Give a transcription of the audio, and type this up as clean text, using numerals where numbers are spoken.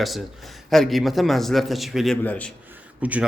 Bilərsiniz. Hər qiymətə mənzillər təklif eləyə bilərik. Bu günə.